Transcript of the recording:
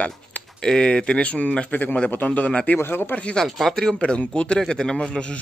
Tenéis una especie como de botón de donativos, algo parecido al Patreon, pero en cutre, que tenemos los